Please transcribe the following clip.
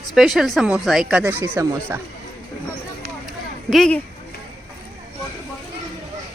Special samosa, Ekadashi samosa. घे घे.